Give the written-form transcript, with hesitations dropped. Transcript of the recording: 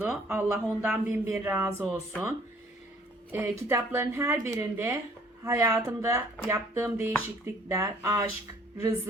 Allah ondan bin bin razı olsun. Kitapların her birinde hayatımda yaptığım değişiklikler, aşk, rızık,